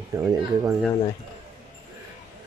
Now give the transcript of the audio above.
Những cái con dao này.